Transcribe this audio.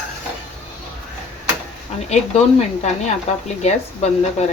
आणि 1-2 मिनिटांनी आता आपली गॅस बंद करायची.